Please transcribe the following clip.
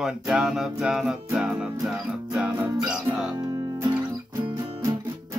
Going down, up, down, up, down, up, down, up, down, up, down, up.